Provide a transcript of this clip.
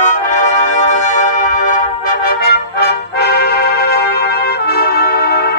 (no speech)